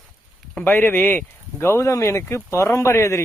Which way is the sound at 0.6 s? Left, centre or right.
Left.